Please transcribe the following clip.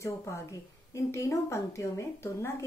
चौपागे। इन तीनों पंक्तियों में तुलना के।